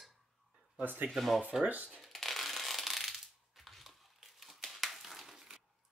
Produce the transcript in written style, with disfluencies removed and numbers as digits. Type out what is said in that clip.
Let's take them out first.